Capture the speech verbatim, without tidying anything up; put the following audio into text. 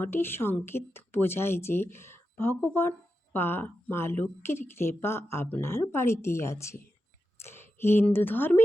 নটি সংকেত বোঝায় যে ভগবান বা মা লক্ষ্মীর কৃপা আপনার বাড়িতেই আছে। হিন্দু ধর্মে।